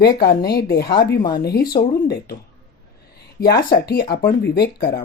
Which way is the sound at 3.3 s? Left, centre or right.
Left.